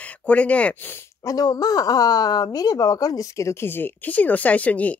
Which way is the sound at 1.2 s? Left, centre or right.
Left.